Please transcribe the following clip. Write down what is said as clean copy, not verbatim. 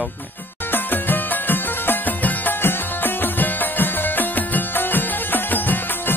में।